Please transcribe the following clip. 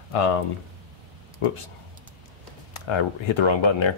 Whoops, I hit the wrong button there.